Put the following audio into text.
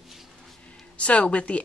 So with the